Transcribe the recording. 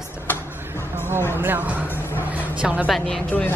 然后我们俩想了半天，终于。